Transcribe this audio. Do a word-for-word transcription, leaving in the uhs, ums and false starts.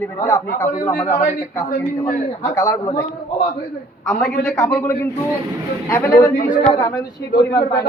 ডেলিভারিতে আপনি এই কাপড়গুলো আমাদের আমাদের কাছ থেকে নিতে পারবেন। কালারগুলো দেখেন, আমরা কিন্তু এই কাপড়গুলো কিন্তু অ্যাভেলেবেল যে স্টক, আমরা কিন্তু সেই পরিমাণ পাই না।